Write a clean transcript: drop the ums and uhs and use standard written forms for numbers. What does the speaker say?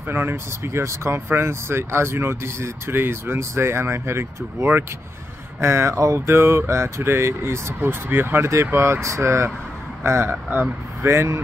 Anonymous Speakers Conference. As you know, today is Wednesday and I'm heading to work. Although today is supposed to be a holiday, but when